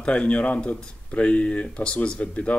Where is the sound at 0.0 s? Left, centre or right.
Left.